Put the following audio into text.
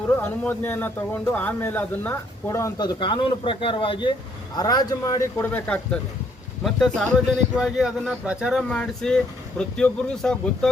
ಅವರು ಅನುಮೋದನೆಯನ್ನು ತಗೊಂಡು ಆಮೇಲೆ ಅದನ್ನು ಕೊಡುವಂಥದ್ದು ಕಾನೂನು ಪ್ರಕಾರವಾಗಿ ಹರಾಜು ಮಾಡಿ ಕೊಡಬೇಕಾಗ್ತದೆ. ಮತ್ತು ಸಾರ್ವಜನಿಕವಾಗಿ ಅದನ್ನು ಪ್ರಚಾರ ಮಾಡಿಸಿ ಪ್ರತಿಯೊಬ್ಬರಿಗೂ ಸಹ.